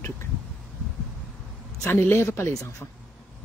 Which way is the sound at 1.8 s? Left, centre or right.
Left.